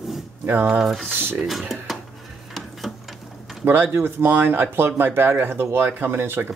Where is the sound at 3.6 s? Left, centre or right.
Right.